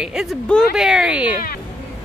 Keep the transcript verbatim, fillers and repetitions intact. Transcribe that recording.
It's blueberry.